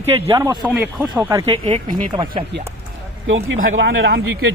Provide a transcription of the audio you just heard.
के जन्मोत्सव में खुश होकर के एक महीने तपस्या किया, क्योंकि भगवान राम जी के।